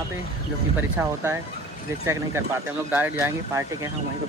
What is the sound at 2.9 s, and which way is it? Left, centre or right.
Speech, centre.